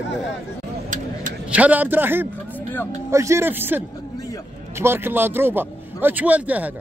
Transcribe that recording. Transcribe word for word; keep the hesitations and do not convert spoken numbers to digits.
شحال عبد الرحيم؟ خمسمية. اش دايرة في السن؟ تبارك الله ضروبه. اش والده هذا؟